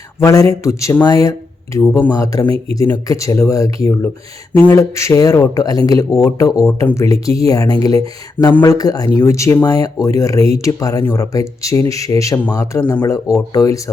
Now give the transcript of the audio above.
വളരെ തുച്ഛമായ രൂപ മാത്രമേ ഇതിനൊക്കെ ചിലവാക്കുകയുള്ളൂ. നിങ്ങൾ ഷെയർ ഓട്ടോ അല്ലെങ്കിൽ ഓട്ടോ ഓട്ടം വിളിക്കുകയാണെങ്കിൽ നമ്മൾക്ക് അനുയോജ്യമായ ഒരു റേറ്റ് പറഞ്ഞുറപ്പിച്ചതിന് ശേഷം മാത്രം നമ്മൾ ഓട്ടോയിൽ.